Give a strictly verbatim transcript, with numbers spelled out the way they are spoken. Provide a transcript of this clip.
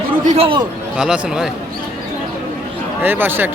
কি খবর? ভালো আছেন ভাই? এই পাশে একটা।